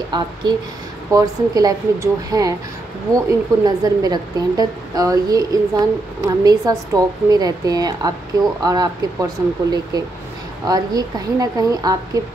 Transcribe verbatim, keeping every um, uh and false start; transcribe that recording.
आपके पर्सन के लाइफ में जो हैं वो इनको नज़र में रखते हैं। डर ये इंसान हमेशा स्टॉक में रहते हैं आपके और आपके पर्सन को लेके, और ये कहीं ना कहीं आपके।